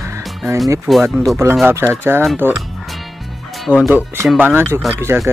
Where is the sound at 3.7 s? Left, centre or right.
Left.